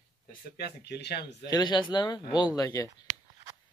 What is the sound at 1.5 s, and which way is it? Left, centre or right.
Speech, left.